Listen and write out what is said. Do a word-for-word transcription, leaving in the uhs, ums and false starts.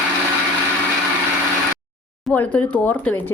പോലത്തെ ഒരു തോർത്ത് വെച്ച്.